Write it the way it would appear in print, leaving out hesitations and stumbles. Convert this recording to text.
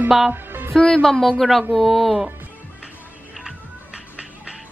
밥, 수미밥 먹으라고.